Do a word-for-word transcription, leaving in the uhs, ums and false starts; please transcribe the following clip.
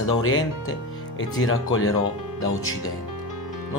Da Oriente e ti raccoglierò da Occidente.